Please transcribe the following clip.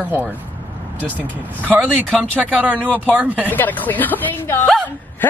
Horn, just in case. Carly, come check out our new apartment. We got to clean up. Ding dong.